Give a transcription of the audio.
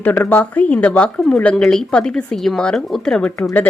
தொடர்பாக இந்த வாக்குமூலங்களை பதிவு செய்யுமாறு உத்தரவிட்டுள்ளது.